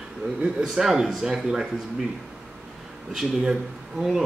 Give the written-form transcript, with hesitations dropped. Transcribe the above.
It sounded exactly like this beat. The shit they got, I don't know.